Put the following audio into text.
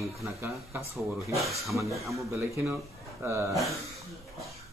Khnakha kaso rok hinwi samani amo belai kheno.